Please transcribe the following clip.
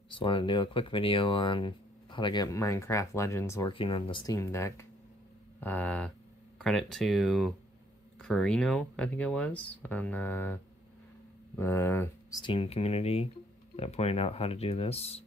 Just wanted to do a quick video on how to get Minecraft Legends working on the Steam Deck. Credit to Carino, I think it was, on the Steam community that pointed out how to do this.